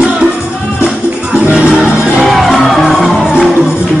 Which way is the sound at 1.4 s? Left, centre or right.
Right.